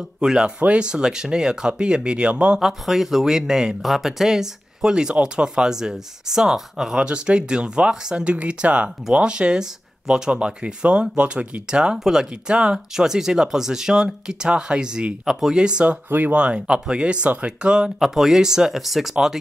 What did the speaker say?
ou la feuille, sélectionnez et copier immédiatement après lui-même. Répétez pour les autres phases. 5. Enregistrez d'une voix et d'une guitare. Branchez votre microphone, votre guitare. Pour la guitare, choisissez la position Guitare Hi-Z. Appuyez sur Rewind. Appuyez sur Record. Appuyez sur F6 Audio.